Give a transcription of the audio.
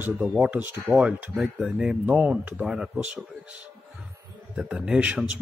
The waters to boil, to make thy name known to thine adversaries, that the nations